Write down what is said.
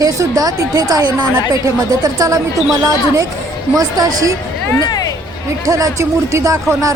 हे सुद्धा तिथेच आहे नाना पेठेमध्ये. तर चला, मी तुम्हाला अजून एक मस्त अशी विठ्ठलाची मूर्ती दाखवणार.